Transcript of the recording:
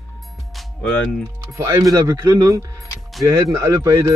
Und dann, Vor allem mit der Begründung, wir hätten alle beide